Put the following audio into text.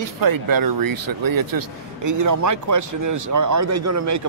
He's played better recently. It's just, you know, my question is, are they going to make a